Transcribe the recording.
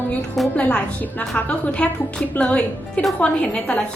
YouTube หลาย ๆ คลิปนะคะ ก็คือแทบทุกคลิปเลย ที่ทุกคนเห็นในแต่ละคลิป